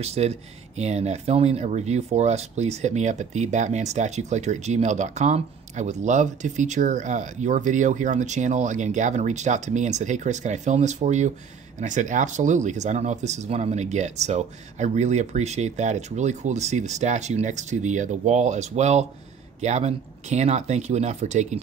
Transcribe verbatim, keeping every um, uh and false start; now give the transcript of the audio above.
Interested in uh, filming a review for us, please hit me up at the batman statue collector at gmail dot com. I would love to feature uh, your video here on the channel. Again, Gavin reached out to me and said, hey, Chris, can I film this for you? And I said, absolutely, because I don't know if this is one I'm gonna get. So I really appreciate that. It's really cool to see the statue next to the, uh, the wall as well. Gavin, cannot thank you enough for taking